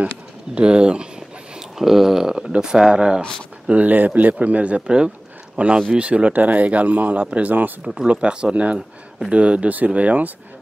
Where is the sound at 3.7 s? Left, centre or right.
Right.